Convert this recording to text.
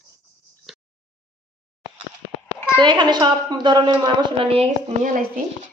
তো এখানে সব ধরনের মশলা নিয়ে লাইছি।